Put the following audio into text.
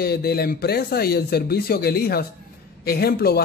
De la empresa y el servicio que elijas. Ejemplo,